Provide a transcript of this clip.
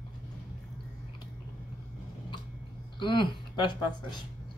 Best breakfast.